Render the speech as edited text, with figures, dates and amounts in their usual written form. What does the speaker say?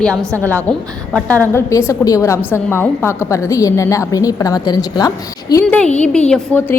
அம்சங்களாகவும் வட்டாரங்கள் பேசக்கூடிய ஒரு அம்சமாகவும் பார்க்கப்படுறது என்னென்ன அப்படின்னு இப்போ நம்ம தெரிஞ்சுக்கலாம். இந்த EPFO.